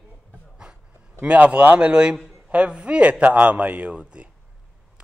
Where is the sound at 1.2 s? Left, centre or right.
Right.